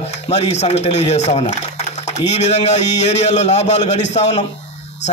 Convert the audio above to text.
మరి ఈ సంగతి తెలియజేస్తా ఉన్నా. ఈ విధంగా ఈ ఏరియాలో లాభాలు గడిస్తా ఉన్నాం.